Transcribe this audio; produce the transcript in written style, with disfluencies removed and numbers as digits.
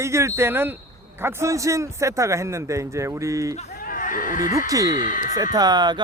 이길 때는 각순신 세타가 했는데 이제 우리 루키 세타가.